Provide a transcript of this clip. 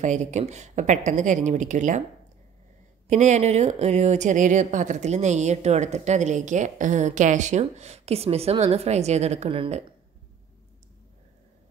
ആയിരിക്കും, അപ്പോൾ പെട്ടെന്ന് കരിഞ്ഞു പിടിക്കില്ല. പിന്നെ ഞാനൊരു ചെറിയൊരു പാത്രത്തിൽ നെയ്യ് ഇട്ട് കൊടുത്തിട്ട് അതിലേക്ക് കാഷ്യും കിസ്മിസും ഒന്ന് ഫ്രൈ ചെയ്തെടുക്കുന്നുണ്ട്.